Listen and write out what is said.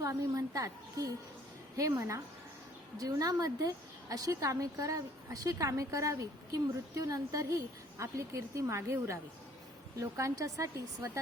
स्वामी म्हणतात की हे मना, जीवनामध्ये अशी कामे करावी की मृत्यूनंतरही आपली कीर्ती मागे उरावी. लोकांच्यासाठी स्वतः.